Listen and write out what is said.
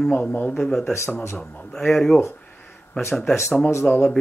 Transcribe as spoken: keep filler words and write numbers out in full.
Almalıdır və dəstəmaz almalıdır. Əgər yox, məsələn, dəstəmaz da ala.